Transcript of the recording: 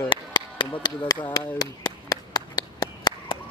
頑張ってください。